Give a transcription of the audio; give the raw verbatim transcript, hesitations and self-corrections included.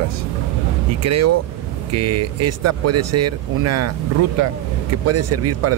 Y creo que esta puede ser una ruta que puede servir para